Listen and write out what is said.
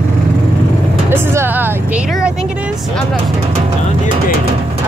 This is a Gator, I think it is. I'm not sure. John Deere Gator.